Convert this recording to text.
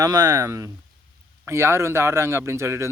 நம்ம யார் வந்து ஆடுறாங்க அப்படின்னு சொல்லிட்டு.